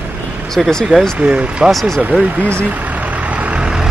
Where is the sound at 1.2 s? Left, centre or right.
Right.